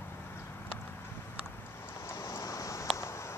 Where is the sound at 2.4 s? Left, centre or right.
Left.